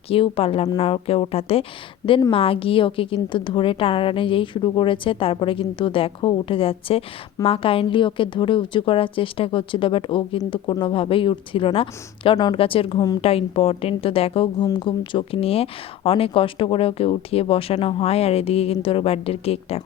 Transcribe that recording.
কেউ পারলাম না ওকে ওঠাতে। দেন মা গিয়ে ওকে কিন্তু ধরে টানাটানি যেই শুরু করেছে, তারপরে কিন্তু দেখো উঠে যাচ্ছে। মা কাইন্ডলি ওকে ধরে উঁচু করার চেষ্টা করছিল, বাট ও কিন্তু কোনোভাবেই উঠছিল না, কারণ ওর কাছে ঘুমটা ইম্পর্টেন্ট। তো দেখো ঘুম ঘুম চোখ নিয়ে অনেক কষ্ট করে ওকে উঠিয়ে বসানো হয়। আর এদিকে কিন্তু ওর বার্থডের কেকটা।